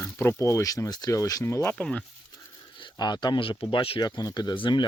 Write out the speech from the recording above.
Прополочними стрілочними лапами. А там уже побачу, як воно піде. Земля.